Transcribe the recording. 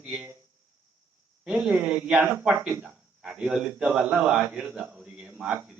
ಹೇಳಿ ಎರಡು ಕೊಟ್ಟಿದ್ದ. ಕಡೆಯಲ್ಲಿದ್ದವೆಲ್ಲ ಹೇಳ್ದ ಅವರಿಗೆ ಮಾತು.